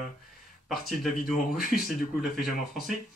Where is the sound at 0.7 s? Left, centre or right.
Centre.